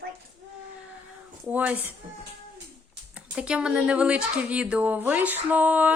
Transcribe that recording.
Ось. Таке в мене невеличке відео вийшло.